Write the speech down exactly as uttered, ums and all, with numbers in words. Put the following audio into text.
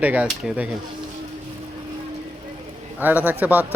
টাকা আজকে দেখেন। আর এটা থাকছে বাচ্চা।